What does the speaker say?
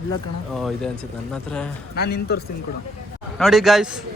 ಇಲ್ಲ ಕಣ. ಓ, ಇದೆ ಅನ್ಸುತ್ತೆ ನನ್ನ ಹತ್ರ. ನಾನು ನಿನ್ ತೋರಿಸ್ತೀನಿ ಕೊಡು. ನೋಡಿ ಗಾಯ್ಸ್.